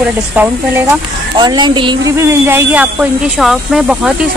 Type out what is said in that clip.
पूरा डिस्काउंट मिलेगा। Online delivery भी मिल जाएगी आपको इनकी शॉप में। बहुत ही।